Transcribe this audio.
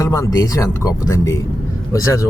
అసలు మన దేశం ఎంత గొప్పదండి. ఒకసారి.